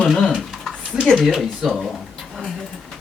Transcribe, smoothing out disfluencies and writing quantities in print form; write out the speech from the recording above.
는 쓰게 되어 있어.